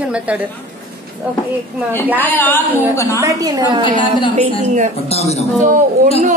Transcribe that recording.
Method. Okay, glass painting, Tibetan painting. Pattabhiram. So ஒன்று.